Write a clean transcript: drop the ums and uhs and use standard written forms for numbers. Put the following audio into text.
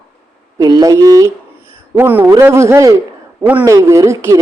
பிள்ளையே, உன் உறவுகள் உன்னை வெறுக்கிற.